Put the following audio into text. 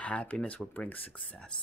Happiness will bring success.